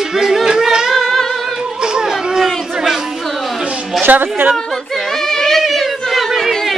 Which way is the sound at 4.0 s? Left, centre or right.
Right.